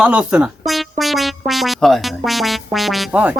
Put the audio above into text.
ভালো হচ্ছে না। হয় হয়। হয়।